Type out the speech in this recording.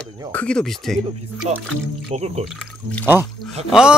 크기도 비슷해. 크기도 비슷. 아, 먹을 걸. 아.